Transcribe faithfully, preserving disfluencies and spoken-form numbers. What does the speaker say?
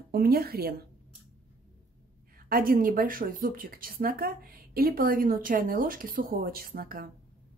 У меня хрен. Один небольшой зубчик чеснока или половину чайной ложки сухого чеснока.